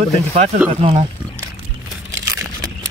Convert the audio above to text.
25 parcel கட்டணும்ண்ணா.